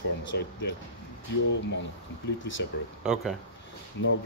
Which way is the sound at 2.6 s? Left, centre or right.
Left.